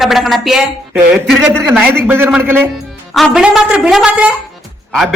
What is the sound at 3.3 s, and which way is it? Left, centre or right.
Speech, centre.